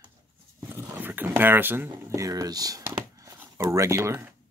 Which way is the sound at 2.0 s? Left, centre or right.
Right.